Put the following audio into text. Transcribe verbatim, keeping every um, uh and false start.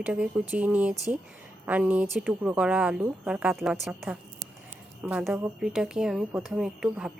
এটাকে কুচিয়ে নিয়েছি আর নিয়েছি টুকরো করা আলু আর কাতলা মাছ মাথা। বাঁধাকপিটাকে আমি প্রথমে একটু ভাপিয়ে।